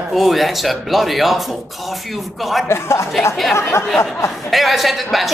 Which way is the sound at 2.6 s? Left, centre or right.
Left.